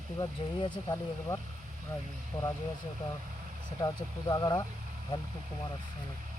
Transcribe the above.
প্রতিবার জয়ী আছে, খালি একবার পরাজয় আছে, ওটা সেটা হচ্ছে কুদাগাড়া হেলকু কুমারের সঙ্গে।